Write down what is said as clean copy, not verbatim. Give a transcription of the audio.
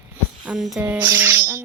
안 돼, 안.